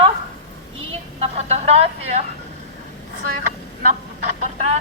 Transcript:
І на фотографіях цих, на портретах.